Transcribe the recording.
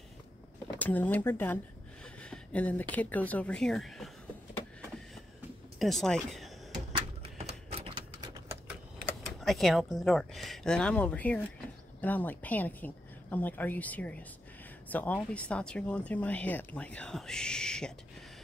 And then we were done. And then the kid goes over here. And it's like, I can't open the door. And then I'm over here and I'm like panicking. I'm like, are you serious? So all these thoughts are going through my head like, oh shit.